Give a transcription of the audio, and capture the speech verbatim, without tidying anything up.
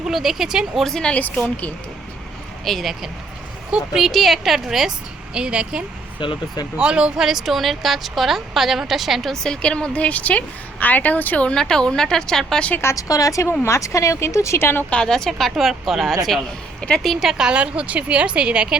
গুলো দেখেছেন, original stone কিন্তু। এই যে দেখেন, খুব প্রিটি একটা ড্রেস। এই যে দেখেন, অল ওভার স্টোনের কাজ করা, পাজামাটা শ্যান্টন সিল্কের মধ্যে এসছে। আর এটা হচ্ছে ওড়নাটা, ওড়নাটার চারপাশে কাজ করা আছে এবং মাঝখানেও কিন্তু ছিটানো কাজ আছে, কাটওয়ার্ক করা আছে। এটা তিনটা কালার হচ্ছে ভিউয়ার্স। এই যে দেখেন।